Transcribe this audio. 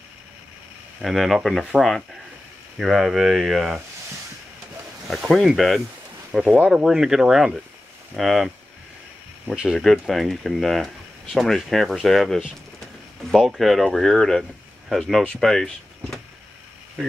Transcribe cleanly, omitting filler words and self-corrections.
And then up in the front, you have a queen bed with a lot of room to get around it, which is a good thing. You can, some of these campers, they have this bulkhead over here that has no space. You